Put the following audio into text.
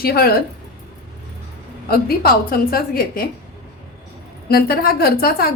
हळद अगदी पाव चमचाच घेते. नंतर हा घरचाच.